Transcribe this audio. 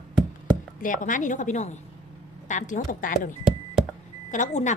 แหลกประมาณนี้เนาะค่ะพี่น้อง ตามที่เราต้องการแล้วนี่ กำลังอุ่นน้ำ